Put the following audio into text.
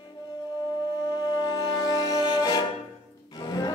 (no speech)